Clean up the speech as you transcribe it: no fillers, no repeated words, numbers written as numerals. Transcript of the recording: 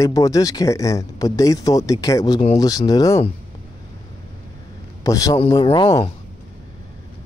They brought this cat in, but they thought the cat was going to listen to them. But something went wrong.